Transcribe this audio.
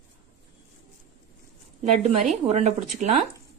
லட்டு மாதிரி உருண்டை பிடிச்சிக்கலாம்.